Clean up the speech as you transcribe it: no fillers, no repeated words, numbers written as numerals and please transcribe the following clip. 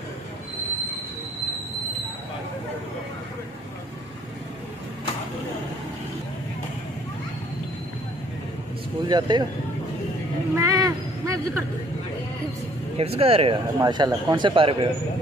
School जाते हो? मैं हिफ्ज़ करता हूँ। हिफ्ज़ कर रहे हो? माशाल्लाह। कौन से पारे पे हो?